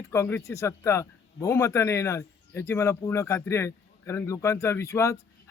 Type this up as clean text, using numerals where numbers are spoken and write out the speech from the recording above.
काँग्रेसची सत्ता बहुमताने येणार याची मला पूर्ण खात्री आहे, कारण लोकांचा विश्वास.